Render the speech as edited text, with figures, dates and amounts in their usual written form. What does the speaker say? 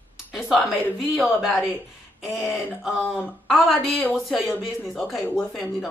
And so I made a video about it, and all I did was tell your business, okay, what family don't